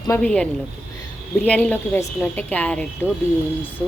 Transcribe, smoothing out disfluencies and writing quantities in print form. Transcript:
ఉప్మా బిర్యానీలోకి వేసుకున్నట్టే carrot, beans,